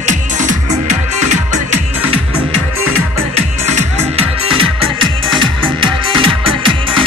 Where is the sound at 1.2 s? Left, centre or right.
Centre.